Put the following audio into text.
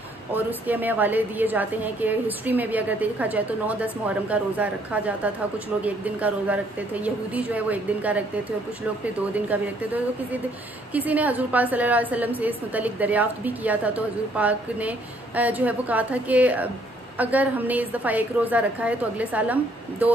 और उसके हमें हवाले दिए जाते हैं कि हिस्ट्री में भी अगर देखा जाए तो 9-10 मुहर्रम का रोज़ा रखा जाता था। कुछ लोग एक दिन का रोज़ा रखते थे, यहूदी जो है वो एक दिन का रखते थे और कुछ लोग फिर 2 दिन का भी रखते थे। तो किसी ने हज़ूर पाक सल्लल्लाहु अलैहि वसल्लम से इस मुतल्लिक दरियाफ़्त भी किया था, तो हज़ूर पाक ने जो है वो कहा था कि अगर हमने इस दफ़ा एक रोज़ा रखा है तो अगले साल हम 2